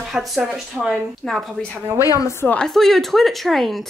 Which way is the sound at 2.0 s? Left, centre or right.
Left.